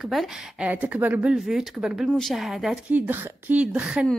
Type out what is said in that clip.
تكبر بال vues، تكبر بالمشاهدات. كي يدخل.